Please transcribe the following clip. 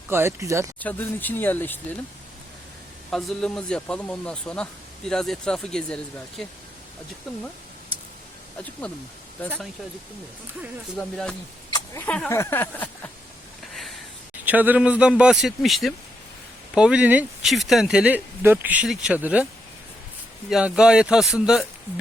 Gayet güzel. Çadırın içini yerleştirelim. Hazırlığımızı yapalım. Ondan sonra biraz etrafı gezeriz belki. Acıktın mı? Acıkmadın mı? Ben sanki acıktım biraz. Buradan biraz yiyeyim. Çadırımızdan bahsetmiştim. Pavili'nin çift tenteli 4 kişilik çadırı. Yani gayet aslında.